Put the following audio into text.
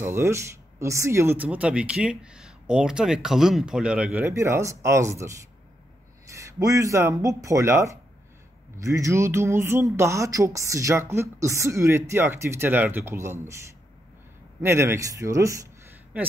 Alır. Isı yalıtımı tabii ki orta ve kalın polara göre biraz azdır. Bu yüzden bu polar vücudumuzun daha çok sıcaklık ısı ürettiği aktivitelerde kullanılır. Ne demek istiyoruz?